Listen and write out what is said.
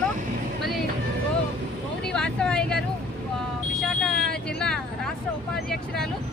మరి గౌరీ వాసవాయి గారు విశాఖ జిల్లా రాష్ట్ర ఉపాధ్యక్షురాలు.